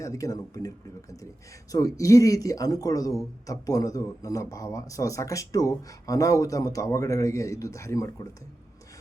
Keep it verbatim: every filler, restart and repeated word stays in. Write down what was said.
ಅದಕ್ಕೆ ನಾನು ಉಪ್ಪಿನ ನೀರು ಕುಡಿಬೇಕಂತೀನಿ. ಸೊ ಈ ರೀತಿ ಅಂದ್ಕೊಳ್ಳೋದು ತಪ್ಪು ಅನ್ನೋದು ನನ್ನ ಭಾವ. ಸೊ ಸಾಕಷ್ಟು ಅನಾಹುತ ಮತ್ತು ಅವಘಡಗಳಿಗೆ ಇದು ದಾರಿ ಮಾಡಿಕೊಡುತ್ತೆ.